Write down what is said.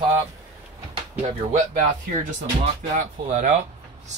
Top. You have your wet bath here. Just unlock that, pull that out.